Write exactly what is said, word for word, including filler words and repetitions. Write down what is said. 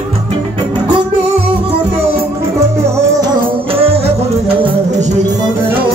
Kodo kodo kodo kodo.